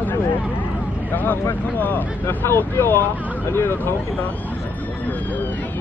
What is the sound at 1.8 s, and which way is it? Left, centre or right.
Speech, left.